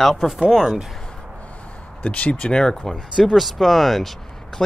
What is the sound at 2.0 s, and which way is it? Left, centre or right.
Speech, left.